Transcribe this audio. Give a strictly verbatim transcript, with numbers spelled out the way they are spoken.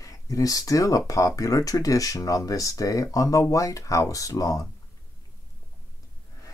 It is still a popular tradition on this day on the White House lawn.